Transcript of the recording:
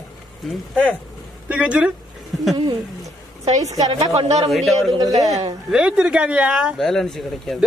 தூக்கி வச்சிரு. சைஸ் கரெக்டா கொண்டு வர முடியாதுங்கல்ல. வெயிட் இருக்காதியா? பேலன்ஸ் கிடைக்காது.